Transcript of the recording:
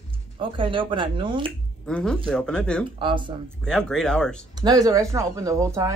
Okay, they open at noon? Mm-hmm. They open at noon. Awesome. They have great hours. Now, is the restaurant open the whole time?